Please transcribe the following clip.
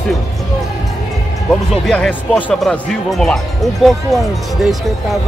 Vamos ouvir a resposta, Brasil, vamos lá. Um pouco antes, desde que eu estava